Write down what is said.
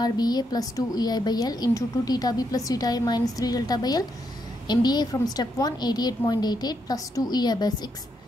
RBA plus 2 EI by L into 2 theta B plus theta A minus 3 delta by L. MBA from step 1 88.88 plus 2 EI by 6.